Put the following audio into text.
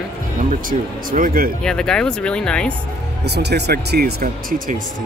Number 2. It's really good. Yeah, the guy was really nice. This one tastes like tea. It's got tea taste.